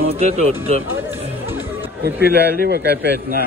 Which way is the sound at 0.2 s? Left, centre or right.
Right.